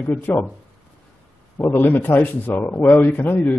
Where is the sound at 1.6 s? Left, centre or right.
Left.